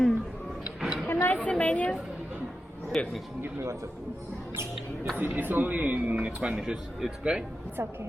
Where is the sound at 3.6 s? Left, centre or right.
Right.